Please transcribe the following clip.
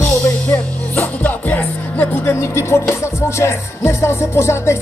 Nulový pět, zatutá pěst, nebudem nikdy podlézat svou čest, nevzdám se pořád, nechci.